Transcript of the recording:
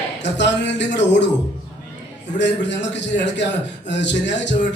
കർത്താവിന് വേണ്ടി കൂടെ ഓടുവോ? ഇവിടെ ഞങ്ങൾക്ക് ഇച്ചിരി ഇടയ്ക്ക് ശനിയാഴ്ച.